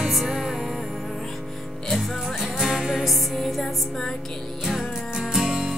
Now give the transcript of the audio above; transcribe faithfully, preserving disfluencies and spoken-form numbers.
If I'll ever see that spark in your eye.